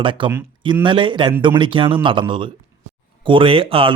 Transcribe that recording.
അടക്കം ഇന്നലെ 2 മണിക്കാണ് നടന്നത്. കുറേ.